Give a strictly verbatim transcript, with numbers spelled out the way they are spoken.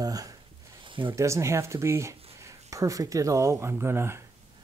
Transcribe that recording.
Uh, you know, it doesn't have to be perfect at all. I'm gonna